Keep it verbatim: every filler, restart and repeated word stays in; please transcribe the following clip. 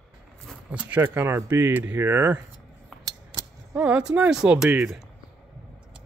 Let's check on our bead here. Oh, that's a nice little bead.